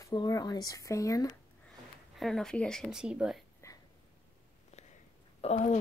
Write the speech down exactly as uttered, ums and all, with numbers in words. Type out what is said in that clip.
Floor on his fan. I don't know if you guys can see, but all